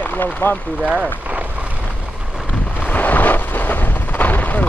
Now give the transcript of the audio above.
A little bumpy there.